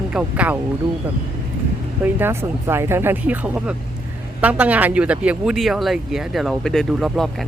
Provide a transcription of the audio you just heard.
เก่าๆดูแบบ เฮ้ยน่าสนใจทั้งที่เขาก็แบบ ตั้งตางานอยู่แต่เพียงผู้เดียวอะไรอย่างเงี้ยเดี๋ยวเราไปเดินดูรอบๆกัน